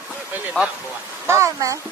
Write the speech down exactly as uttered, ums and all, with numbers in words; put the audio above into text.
ไปเล่นน้ำบ่วะ ได้ไหม